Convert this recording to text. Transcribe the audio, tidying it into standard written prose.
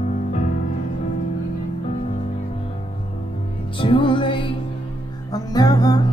Too late, I never.